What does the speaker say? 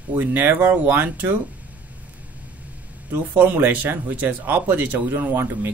We never want to do formulation which is opposite, so we don't want to mix.